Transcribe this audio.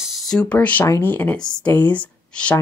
Super shiny and it stays shiny.